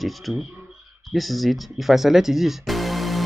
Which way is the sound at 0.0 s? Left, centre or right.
Centre.